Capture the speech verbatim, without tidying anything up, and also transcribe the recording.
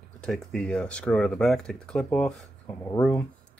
Take the uh, screw out of the back, take the clip off, want more room.